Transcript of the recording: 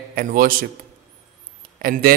and worship. And then